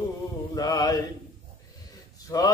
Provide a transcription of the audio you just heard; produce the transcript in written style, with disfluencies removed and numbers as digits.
নাই।